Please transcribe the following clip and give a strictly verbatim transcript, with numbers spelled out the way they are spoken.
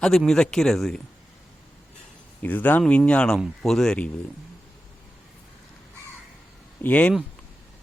அது மிதக்கிறது. இதுதான் விஞ்ஞானம், பொது அறிவு. ஏன்?